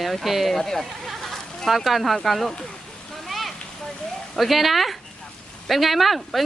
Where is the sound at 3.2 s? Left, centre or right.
Centre.